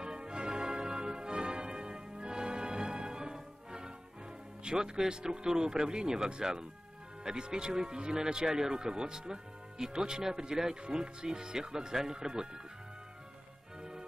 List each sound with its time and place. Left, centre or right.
0.0 s music: centre
4.6 s speech: centre